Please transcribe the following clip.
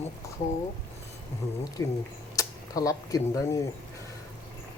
โคก อื้อหือกลิ่น ถ้ารับกลิ่นได้นี่